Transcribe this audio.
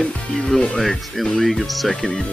Evil X in League of Second Evil.